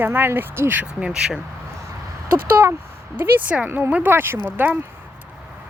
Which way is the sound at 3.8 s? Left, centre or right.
Right.